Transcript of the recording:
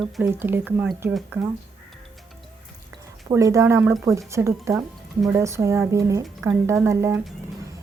പ്ലേറ്റിലേക്ക് മാറ്റി വെക്കാം. അപ്പോൾ ഇതാണ് നമ്മൾ പൊരിച്ചെടുത്ത നമ്മുടെ സോയാബീൻ. കണ്ടാൽ നല്ല.